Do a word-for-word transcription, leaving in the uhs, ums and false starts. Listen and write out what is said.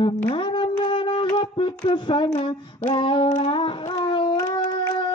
Mana-mana hatiku sana, la la la la.